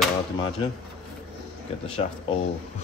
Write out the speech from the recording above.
I'd imagine. Get the shaft all.